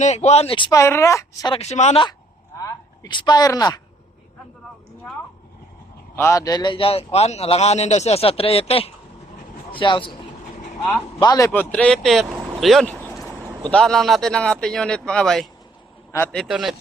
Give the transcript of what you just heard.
Ni kuan expire na sa semana. Ha? Expire na. Ah, dili siya kuan alanganin daw siya sa 380. Siya Ha? Bale po 380. So yun. Puntahan lang natin ang ating unit, mga bay. At ito na.